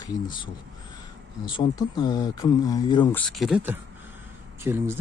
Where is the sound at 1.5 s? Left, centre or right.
Centre.